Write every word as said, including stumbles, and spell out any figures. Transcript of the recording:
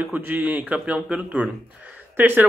De campeão pelo turno. Terceiro.